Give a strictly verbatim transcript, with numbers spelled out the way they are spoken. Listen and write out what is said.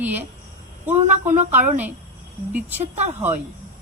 গিয়ে কোনো না কোনো কারণে বিচ্ছেদ তার হয়।